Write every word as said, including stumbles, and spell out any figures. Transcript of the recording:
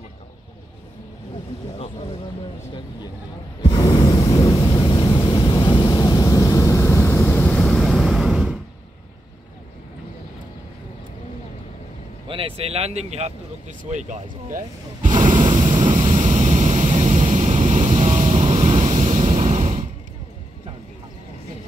When I say landing, you have to look this way, guys, okay?